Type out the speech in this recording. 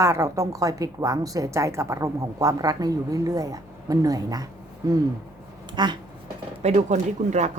เราต้องคอยผิดหวังเสียใจกับอารมณ์ของความรักนี้อยู่เรื่อยๆอ่ะมันเหนื่อยนะ อ่ะ ไปดูคนที่คุณรัก